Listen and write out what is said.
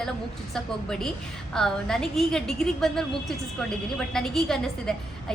ಎಲ್ಲ ಮೂಗು ಚುಚ್ಸಕ್ಕೆ ಹೋಗ್ಬೇಡಿ. ನನಗೀಗ ಡಿಗ್ರಿಗೆ ಬಂದ್ಮೇಲೆ ಮೂಗು ಚುಚ್ಚಿಸ್ಕೊಂಡಿದ್ದೀನಿ, ಬಟ್ ನನಗೀಗ ಅನ್ನಿಸ್ತಿದೆ.